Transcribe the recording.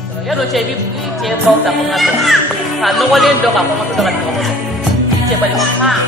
Yadɔ cɛ, i b'i cɛ baw ta kɔngɔ dɔn, ka nɔgɔlen dɔn, ka kɔngɔtɔ dɔn, ka tɛmɛ i cɛ balima.